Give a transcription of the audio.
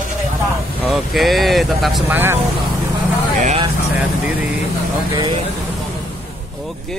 Oke, tetap semangat. Ya, saya sendiri. Oke. Oke.